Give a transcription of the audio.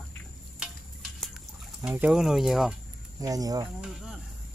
Ông chú nuôi nhiều không? Ra nhiều không?